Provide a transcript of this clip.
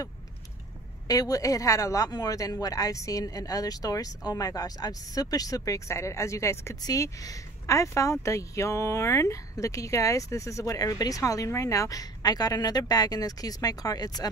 It had a lot more than what I've seen in other stores. Oh my gosh, I'm super, super excited. As you guys could see, I found the yarn. Look at you guys, this is what everybody's hauling right now. I got another bag, and excuse my car, it's a